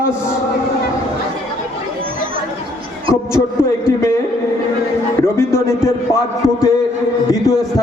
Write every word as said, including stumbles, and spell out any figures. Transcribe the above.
খুব ছোট্ট একটি মেয়ে, রবীন্দ্র নৃত্যের পার্ট টুতে দ্বিতীয় স্থান।